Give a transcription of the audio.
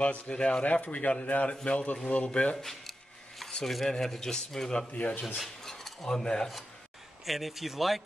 Buzzed it out. After we got it out, it melted a little bit. So we then had to just smooth up the edges on that. And if you like